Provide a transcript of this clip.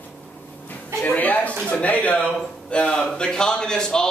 In reaction to NATO, the communists all